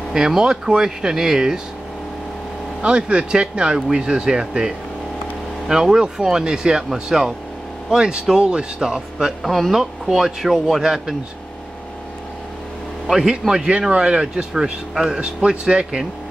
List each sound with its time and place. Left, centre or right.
0.1 s speech: centre
2.8 s speech: right
9.4 s speech: centre
13.0 s speech: centre